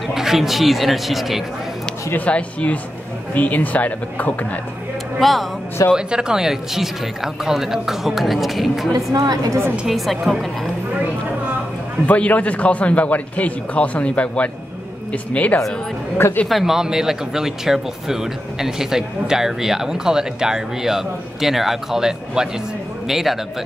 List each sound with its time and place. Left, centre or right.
0.1 s a man's voice: centre
2.1 s a man's voice: left
5.2 s a man's voice: centre
5.9 s a man's voice: centre
8.9 s a woman's voice: right
9.8 s a man's voice: centre
12.1 s a man's voice: left
16.4 s a man's voice: centre